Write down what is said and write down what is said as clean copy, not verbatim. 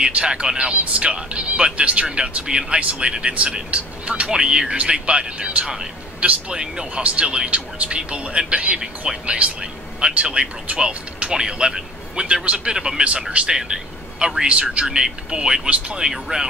Attack on Alan Scott, but this turned out to be an isolated incident. For 20 years, they bided their time, displaying no hostility towards people and behaving quite nicely, until April 12th, 2011, when there was a bit of a misunderstanding. A researcher named Boyd was playing around.